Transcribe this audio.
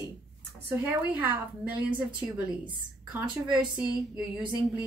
So here we have millions of Tubulis. Controversy, you're using bleach.